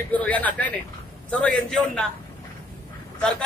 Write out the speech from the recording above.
Bureau या नात्याने सर्व NGOंना सरकार.